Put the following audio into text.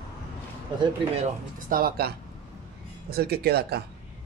Va a ser el primero, el que estaba acá. Es el que queda acá.